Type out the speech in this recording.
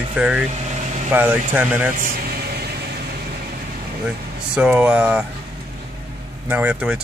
Ferry by like 10 minutes. So now we have to wait.